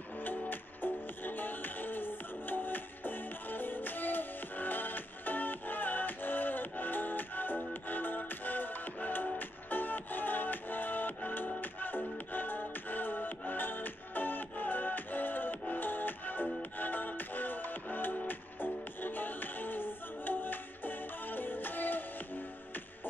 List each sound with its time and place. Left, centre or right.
0.2 s music: left